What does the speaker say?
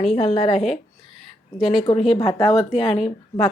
घालणार आहे, जेणेकरून हे भातावरती आणि.